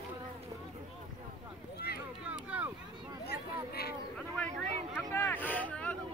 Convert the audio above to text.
Go, go, go! Other way, Green, come back!